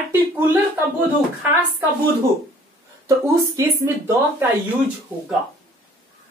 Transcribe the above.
Particular का बोध हो, खास का बोध हो, तो उस केस में द का यूज होगा।